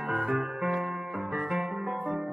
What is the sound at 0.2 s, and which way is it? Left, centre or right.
Music, centre.